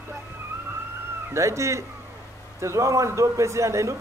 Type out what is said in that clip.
Ndaiti sezvo vamwe vanzi ndopesiya, ndaino.